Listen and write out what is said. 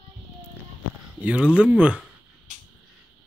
Yoruldun mu?